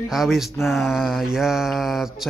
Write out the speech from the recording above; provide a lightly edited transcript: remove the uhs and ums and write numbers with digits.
Habis na ya.